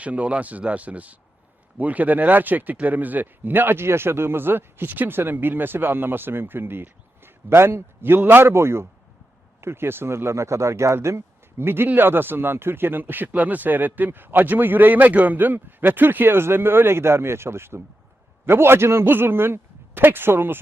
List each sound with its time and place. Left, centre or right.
0.0 s a man's voice: centre